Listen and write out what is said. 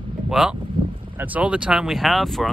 Well, that's all the time we have for